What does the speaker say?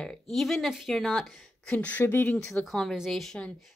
Even if you're not contributing to the conversation.